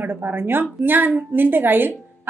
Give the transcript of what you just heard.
പറഞ്ഞു, ഞാൻ നിന്റെ കയ്യിൽ